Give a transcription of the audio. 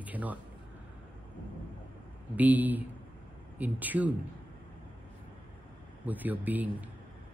Cannot be in tune with your being.